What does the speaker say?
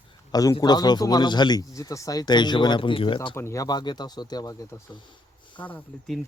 अजून कुठं फळफुगवणी झाली जिथं साईज त्या हिशोबाने आपण घेऊयात. आपण ह्या बागेत असो, त्या बागेत असो, काढा आपले तीन.